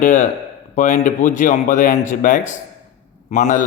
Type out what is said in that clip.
.095 bags, മണൽ.